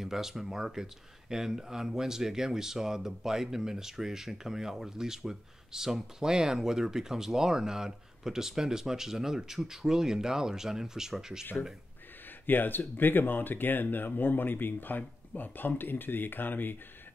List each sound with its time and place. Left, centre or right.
0.0 s speech: centre
12.4 s speech: left